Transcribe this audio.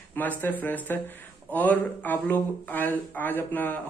मस्त है, फ्रेश है। और आप लोग आज अपना।